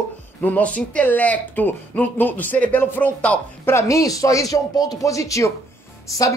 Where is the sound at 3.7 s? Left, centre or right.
Left.